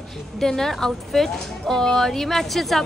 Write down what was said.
Dinner outfit और ये मैं अच्छे से।